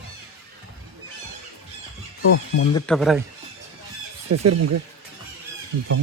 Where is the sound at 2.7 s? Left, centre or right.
Centre.